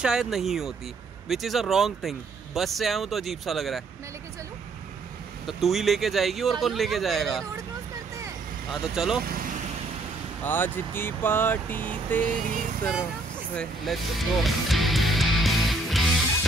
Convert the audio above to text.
शायद नहीं होती, which is a wrong thing. बस से आया हूँ तो अजीब सा लग रहा है। मैं लेके चलूँ? तो तू ही लेके जाएगी और कौन लेके जाएगा? रोड क्रॉस करते हैं। हाँ तो चलो, आज की पार्टी तेरी तरफ से, let's go.